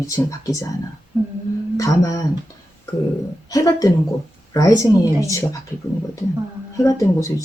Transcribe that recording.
위치는 바뀌지 않아. 다만 그 해가 뜨는 곳, rising의 위치가 바뀔 뿐이거든. 해가 뜨는 곳의.